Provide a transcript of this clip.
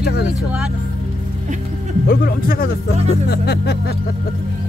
기분이 좋아졌어. 얼굴 엄청 작아졌어.